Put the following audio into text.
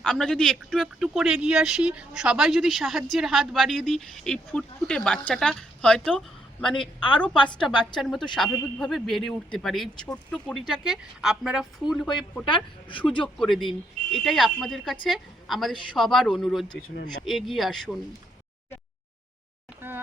আমরা যদি একটু একটু করে এগিয়ে আসি, সবাই যদি সাহায্যের হাত বাড়িয়ে দিই, এই ফুটফুটে বাচ্চাটা হয়তো মানে আরও পাঁচটা বাচ্চার মতো স্বাভাবিকভাবে বেড়ে উঠতে পারে। এই ছোট্ট কুড়িটাকে আপনারা ফুল হয়ে ফোটার সুযোগ করে দিন, এটাই আপনাদের কাছে আমাদের সবার অনুরোধ। এগিয়ে আসুন।